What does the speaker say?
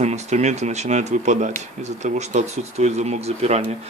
Инструменты начинают выпадать из-за того, что отсутствует замок запирания.